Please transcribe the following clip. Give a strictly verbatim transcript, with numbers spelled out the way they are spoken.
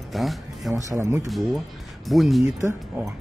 Tá? É uma sala muito boa, bonita, ó.